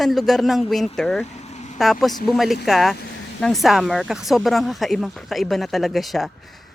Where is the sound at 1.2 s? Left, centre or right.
Left.